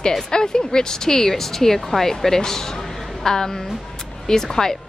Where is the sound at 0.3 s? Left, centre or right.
Left.